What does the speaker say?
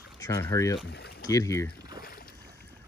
Trying to hurry up and get here.